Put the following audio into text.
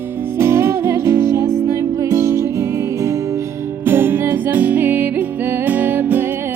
Залежить час найближчий, та не завжди від тебе.